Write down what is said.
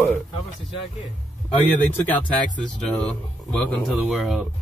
How much did y'all get? Oh yeah, they took out taxes, Joe. Welcome to the world.